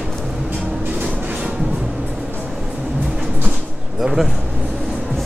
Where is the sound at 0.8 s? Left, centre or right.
Right.